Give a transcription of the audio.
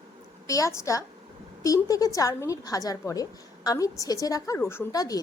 পেঁয়াজটা 3 থেকে 4 মিনিট ভাজার পরে আমি ছেঁচে রাখা রসুনটা দিয়ে।